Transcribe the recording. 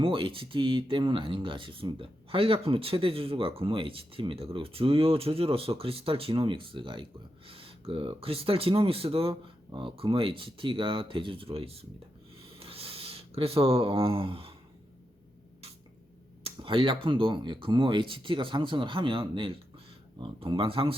금호 HT 때문 아닌가 싶습니다. 화일약품의 최대 주주가 금호 HT입니다. 그리고 주요 주주로서 크리스탈 지노믹스가 있고요. 그 크리스탈 지노믹스도 금호 HT가 대주주로 있습니다. 그래서 화일약품도 금호 HT가 상승을 하면 내일 동반 상승.